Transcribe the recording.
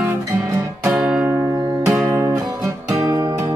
(no speech)